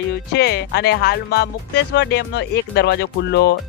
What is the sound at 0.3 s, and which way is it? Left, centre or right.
Speech, left.